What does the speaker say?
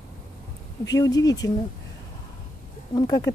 Вообще удивительно. Он как